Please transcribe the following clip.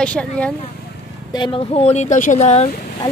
Siya niyan. Dahil manghuli daw siya ng.